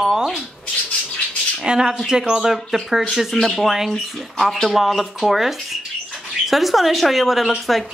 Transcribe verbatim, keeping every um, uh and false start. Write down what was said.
And I have to take all the, the perches and the boings off the wall, of course. So I just want to show you what it looks like.